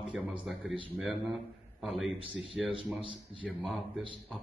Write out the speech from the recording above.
Μάτια μας δακρυσμένα, αλλά οι ψυχές μας γεμάτες.